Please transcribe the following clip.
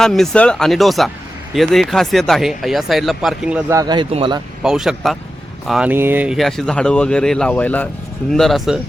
मिसळ आणि डोसा याचं ही खासियत आहे. या साईडला पार्किंगला जागा आहे, तुम्हाला पाहू शकता. आणि हे अशी झाडं वगैरे लावायला सुंदर असं.